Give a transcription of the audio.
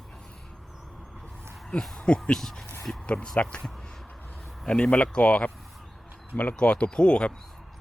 อุ๊ยติดต้นสัก อันนี้มะละกอครับ มะละกอตัวผู้ครับ